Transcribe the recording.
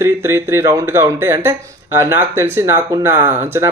3 3 3 రౌండ్గా ఉంటాయి. అంటే నాకు తెలిసి నాకున్న అంచనా.